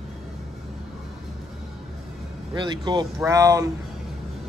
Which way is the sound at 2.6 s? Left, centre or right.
Centre.